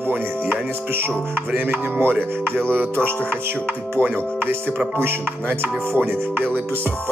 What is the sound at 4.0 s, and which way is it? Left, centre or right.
Speech, right.